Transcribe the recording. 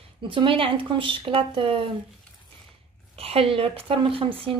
نتوما الا عندكم الشكلاط كحل أكثر من 50.